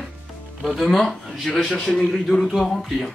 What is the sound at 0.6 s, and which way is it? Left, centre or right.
Speech, centre.